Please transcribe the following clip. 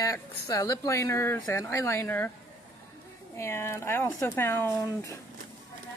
Lip liners and eyeliner. And I also found